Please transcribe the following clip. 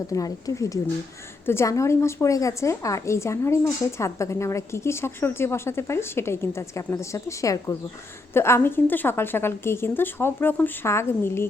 নতুন আরেকটি ভিডিও নিয়ে। তো জানুয়ারি মাস পড়ে গেছে, আর এই জানুয়ারি মাসে ছাদ বাগানে আমরা কী কী শাকসবজি বসাতে পারি সেটাই কিন্তু আজকে আপনাদের সাথে শেয়ার করব। তো আমি কিন্তু সকাল সকাল গিয়ে কিন্তু সব রকম শাক মিলিয়ে।